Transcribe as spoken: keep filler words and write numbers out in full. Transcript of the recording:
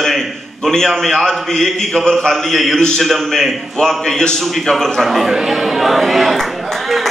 दुनिया में आज भी एक ही कब्र खाली है यरूशलेम में, वो आपके यीशु की कब्र खाली है।